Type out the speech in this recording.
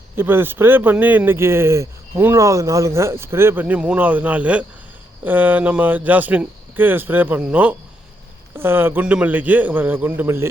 இப்போ ஸ்ப்ரே பண்ணி இன்றைக்கி மூணாவது நாளுங்க. ஸ்ப்ரே பண்ணி மூணாவது நாள் நம்ம ஜாஸ்மின்க்கு ஸ்ப்ரே பண்ணோம். குண்டு மல்லிக்கு பாருங்க, குண்டு மல்லி.